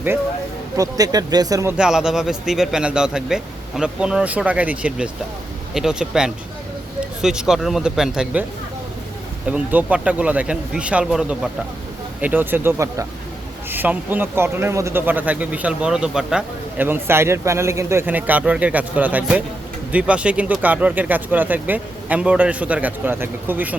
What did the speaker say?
প্রত্যেকটা ড্রেসের মধ্যে আলাদাভাবে স্লিভের প্যানেল দেওয়া থাকবে। আমরা 1500 টাকায় দিচ্ছি ড্রেসটা। এটা হচ্ছে প্যান্ট, সুইচ কটনের মধ্যে প্যান্ট থাকবে। এবং দোপাট্টাগুলো দেখেন, বিশাল বড় দোপাট্টা। এটা হচ্ছে দোপাট্টা, সম্পূর্ণ কটনের মধ্যে দোপাট্টা থাকবে, বিশাল বড় দোপাট্টা। এবং সাইডের প্যানেলে কিন্তু এখানে কাটওয়ার্কের কাজ করা থাকবে, দুই পাশে কিন্তু কাটওয়ার্কের কাজ করা থাকবে, এমব্রয়ডারি সুতার কাজ করা থাকবে, খুবই সুন্দর।